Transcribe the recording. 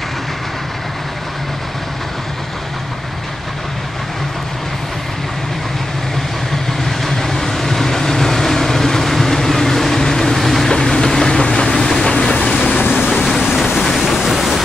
(no speech)